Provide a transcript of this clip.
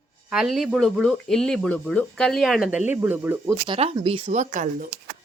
ಅಲ್ಲಿ ಬುಳುಬುಳು, ಇಲ್ಲಿ ಬುಳುಬುಳು, ಕಲ್ಯಾಣದಲ್ಲಿ ಬುಳುಬುಳು. ಉತ್ತರ ಬೀಸುವ ಕಲ್ಲು.